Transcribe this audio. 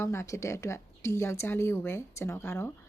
င်းတာဖြစ်တဲ့အတွက်ဒီယောက်ျားလေးကိုပဲကျွန်တော်ကတော့